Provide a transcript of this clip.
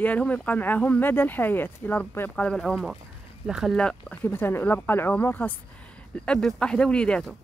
ديالهم يبقى معاهم مدى الحياة، الا ربي يبقى بالعمر، الا خلى مثلا الا بقى العمر خاص الاب يبقى حدا وليداتو.